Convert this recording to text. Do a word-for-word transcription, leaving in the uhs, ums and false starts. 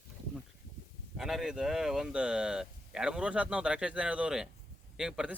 ಅಣ್ಣ ರೀ, ಇದು ಒಂದು ಎರಡು ಮೂರು ವರ್ಷ ಆತು ನಾವು ದ್ರಾಕ್ಷಿ ಹಚ್ಚಿದ ಹಿಡ್ದವ್ರಿ. ಈಗ ಪ್ರತಿ.